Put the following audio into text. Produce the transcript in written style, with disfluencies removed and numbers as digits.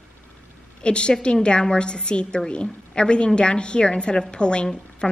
It's shifting downwards to C3. Everything down here, instead of pulling from